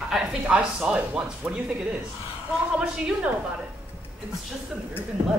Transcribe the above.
I think I saw it once. What do you think it is? Well, how much do you know about it? It's just an urban legend.